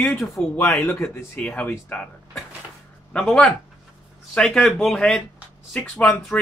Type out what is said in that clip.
Beautiful way. Look at this here, how he's done it. Number one, Seiko Bullhead 613